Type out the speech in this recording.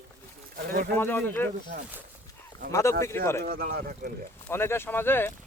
সমাজে অনেকে মাদক বিক্রি করে, অনেকে সমাজে।